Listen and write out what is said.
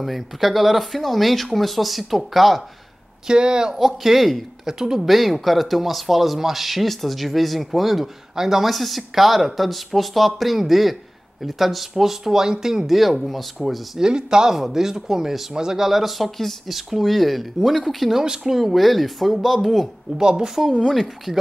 Também, porque a galera finalmente começou a se tocar que é ok, é tudo bem o cara ter umas falas machistas de vez em quando, ainda mais se esse cara tá disposto a aprender, ele tá disposto a entender algumas coisas. E ele tava desde o começo, mas a galera só quis excluir ele. O único que não excluiu ele foi o Babu. O Babu foi o único que